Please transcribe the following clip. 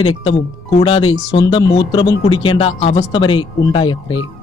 രക്തവും കൂടാതെ സ്വന്തം മൂത്രവും കുടിക്കേണ്ട അവസ്ഥ വരെ ഉണ്ടായത്രേ.